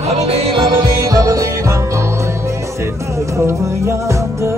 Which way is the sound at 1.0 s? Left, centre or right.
Right.